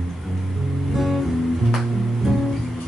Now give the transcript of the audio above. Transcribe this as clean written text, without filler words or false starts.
(no speech)